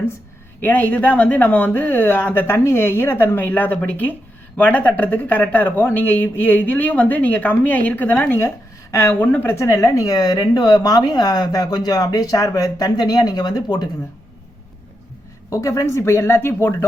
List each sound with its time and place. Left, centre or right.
0.6 s speech: left
8.4 s speech: left
9.1 s speech: centre; by 13.8 s left
15.4 s speech: left